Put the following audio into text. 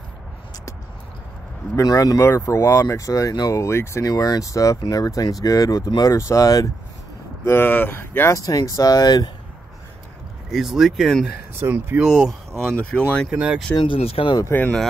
Been running the motor for a while, make sure there ain't no leaks anywhere and stuff, and everything's good with the motor side. The gas tank side, he's leaking some fuel on the fuel line connections, and it's kind of a pain in the